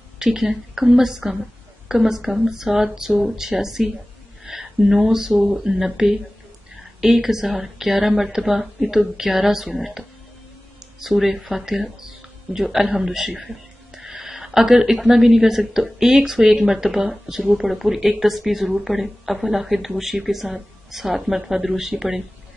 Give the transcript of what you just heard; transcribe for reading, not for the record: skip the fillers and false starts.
ठीक है, कम अज़ कम 786, 990, 1011 मरतबा, ये तो 1100 मरतबा सूरह फातिहा जो अल्हम्दु शरीफ है। अगर इतना भी नहीं कर सकते तो 101 मरतबा ज़रूर पढ़ो, पूरी एक तस्बीह ज़रूर पढ़े, अव्वल आखिर दुरूद शरीफ के साथ 7 मरतबा दुरूद शरीफ पढ़े।